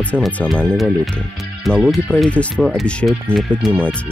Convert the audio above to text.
Национальной валюты. Налоги правительство обещает не поднимать.